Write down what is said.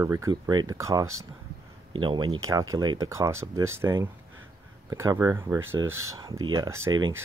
Recuperate the cost, you know, when you calculate the cost of this thing, the cover versus the savings.